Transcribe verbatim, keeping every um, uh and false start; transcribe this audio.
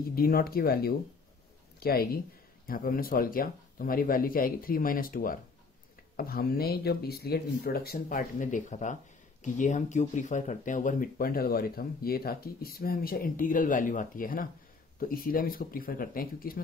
D not की value क्या आएगी, यहाँ पर हमने सॉल्व किया तो हमारी वैल्यू क्या आएगी, three minus two are. अब हमने जब इसलिए इंट्रोडक्शन पार्ट में देखा था कि ये हम क्यों प्रीफर करते हैं over mid point algorithm, ये था कि इसमें हमेशा इंटीग्रल वैल्यू आती है, है ना, तो इसीलिए हम इसको प्रीफर करते हैं क्योंकि इसमें।